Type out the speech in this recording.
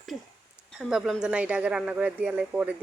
আমি ভাবলাম যে না, এটা আগে রান্না করে দিয়ে পরে।